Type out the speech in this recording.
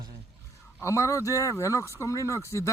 અમારો જે વેનોક્સ કંપનીનો એક સીધા.